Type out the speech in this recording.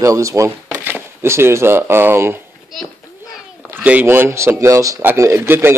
Hell, this one. This here is a day one, something else. A good thing.